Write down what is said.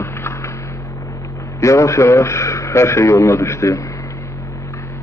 Yavaş-yavaş hər şey yoluna düşdü.